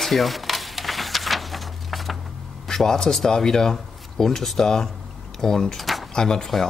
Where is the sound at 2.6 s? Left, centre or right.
Centre.